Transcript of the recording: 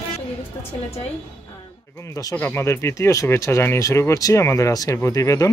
একটা গৃহস্থ ছেলে চাই। আর দর্শক, আপনাদের প্রীতি ও শুভেচ্ছা জানিয়ে শুরু করছি আমাদের আজকের প্রতিবেদন।